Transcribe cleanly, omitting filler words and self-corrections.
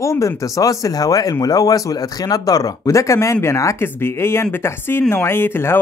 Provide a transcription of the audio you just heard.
بامتصاص الهواء الملوث والأدخنة الضارة، وده كمان بينعكس بيئيا بتحسين نوعية الهواء.